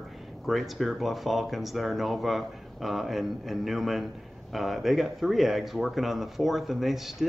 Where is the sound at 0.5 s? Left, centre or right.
Centre.